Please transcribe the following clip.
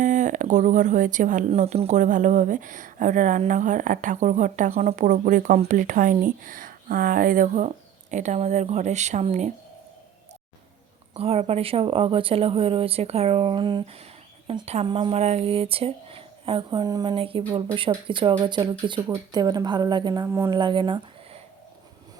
গরু ঘর হয়েছে ভালো, নতুন করে ভালোভাবে। আর ওটা রান্নাঘর, আর ঠাকুর ঘরটা এখনও পুরোপুরি কমপ্লিট হয়নি। আর এই দেখো, এটা আমাদের ঘরের সামনে। ঘর বাড়ি সব অগোছালো হয়ে রয়েছে, কারণ ঠাম্মা মারা গিয়েছে। এখন মানে কি বলবো, সব কিছু অগোছালো, কিছু করতে মানে ভালো লাগে না, মন লাগে না।